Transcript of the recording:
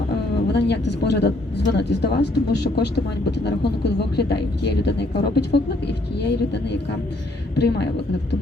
Вона ніяк не зможе дзвонитись до вас, тому що кошти мають бути на рахунку двох людей: в тієї людини, яка робить виклик, і в тієї людини, яка приймає виклик. Тому